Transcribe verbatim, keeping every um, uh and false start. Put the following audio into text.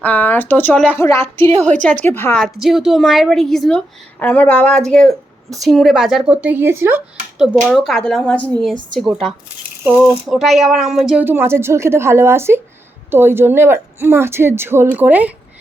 আর তো চলো, এখন রাত্রিরে হয়েছে আজকে ভাত, যেহেতু ও মায়ের বাড়ি গিয়েছিলো আর আমার বাবা আজকে সিঙ্গুরে বাজার করতে গিয়েছিল, তো বড় কাতলা মাছ নিয়ে এসছে গোটা। তো ওটাই আবার আমি যেহেতু মাছের ঝোল খেতে ভালোবাসি, তো ওই জন্য এবার মাছের ঝোল করে।